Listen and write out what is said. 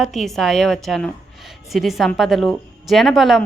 తీసాయవచ్చాను. సిరి సంపదలు, జనబలం.